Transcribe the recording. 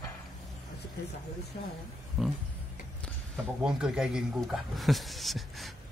És alt, això, eh? Tampoc volen que li caigui ningú al cap. Sí.